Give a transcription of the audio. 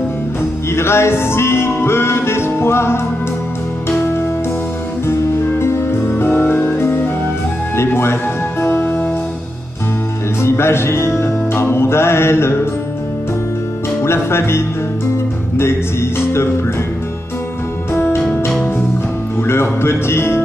Il reste si peu d'espoir. Les mouettes, elles imaginent un monde à elles où la famine n'existe plus, où leurs petits.